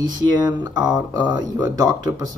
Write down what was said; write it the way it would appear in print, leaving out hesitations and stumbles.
Physician or your doctor, personal.